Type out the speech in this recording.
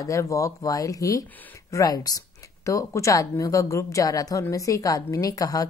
Walk while he rides. तो कुछ आदमियों का ग्रुप जा रहा था, उनमें से एक आदमी ने कहा।